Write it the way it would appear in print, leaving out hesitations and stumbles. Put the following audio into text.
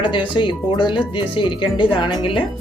ദിവസം കൂടുതൽ ദിവസം ഇരിക്കേണ്ടതാണെങ്കിൽ.